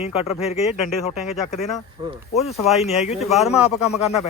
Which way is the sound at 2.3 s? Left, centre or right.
Centre.